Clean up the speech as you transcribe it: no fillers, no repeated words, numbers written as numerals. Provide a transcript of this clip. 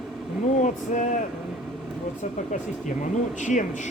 Ну, оце така система. Ну, чим,